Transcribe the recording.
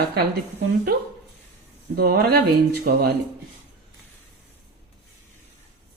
కలదిప్పుకుంటూ దోరగా వేయించుకోవాలి.